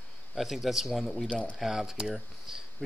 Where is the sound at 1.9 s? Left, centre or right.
Centre.